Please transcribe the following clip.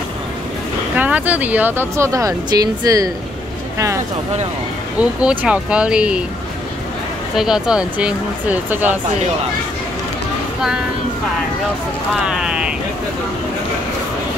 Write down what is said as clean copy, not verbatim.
看它这里哦，都做得很精致，看，好漂亮哦。无菇巧克力，这个做很精致，这个是360块。